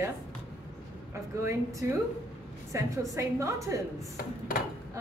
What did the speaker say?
Of going to Central St. Martin's.